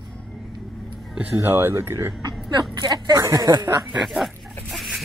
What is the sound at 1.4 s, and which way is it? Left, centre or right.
Speech, right.